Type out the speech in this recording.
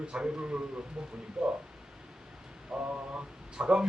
자료를 한번 보니까 자강.